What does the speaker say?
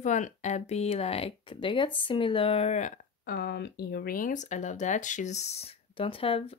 One Abby, like they got similar earrings. I love that. She's don't have